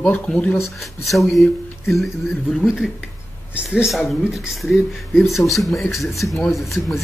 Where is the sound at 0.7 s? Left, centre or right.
Centre.